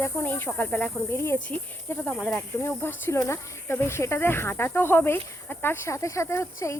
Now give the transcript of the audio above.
এখন এই সকালবেলা এখন বেরিয়েছি, যেটা তো আমাদের একদমই অভ্যাস ছিল না, তবে সেটাতে হাঁটা তো হবেই, আর তার সাথে সাথে হচ্ছে এই।